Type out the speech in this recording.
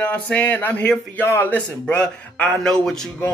Know what I'm saying? I'm here for y'all. Listen, bruh, I know what you going.